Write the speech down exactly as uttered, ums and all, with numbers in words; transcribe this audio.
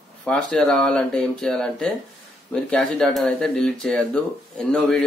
ఫాస్ట్గా రావాలంటే ఏం చేయాలంటే మీరు క్యాష్ డేటాను అయితే డిలీట్ చేయొద్దు. ఎన్నో వీడియో.